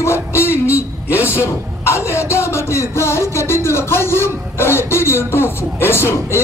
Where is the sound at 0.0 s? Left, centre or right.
Left.